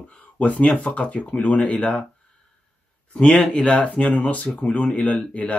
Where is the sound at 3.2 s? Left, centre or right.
Left.